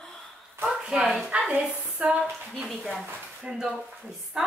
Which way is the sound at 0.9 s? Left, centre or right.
Centre.